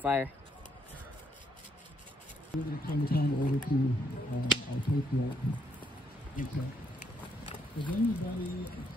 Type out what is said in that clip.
Fire. We're going to turn the time over to our patriarch, Lisa. Does anybody